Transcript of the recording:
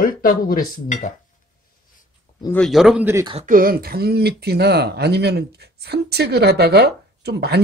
넓다고 그랬습니다. 여러분들이 가끔 담 밑이나 아니면 산책을 하다가 좀 많이